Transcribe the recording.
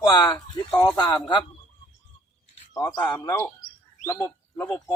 กว่านี่ต่อ3ครับ ต่อ3แล้ว ระบบ